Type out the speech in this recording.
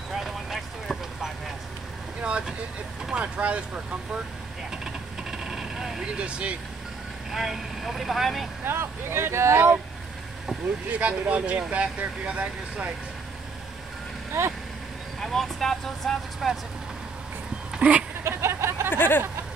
Try the one next to it or go the bypass? You know, if you want to try this for a comfort, Yeah. We can just see. All right, nobody behind me? No, you're good. No. You just got the blue Jeep back there if you have that in your sights. I won't stop till it sounds expensive.